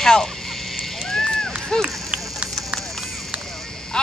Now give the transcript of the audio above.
Help. Whew.